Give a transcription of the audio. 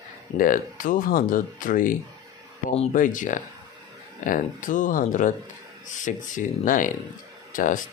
That 203 Pompeia and 269.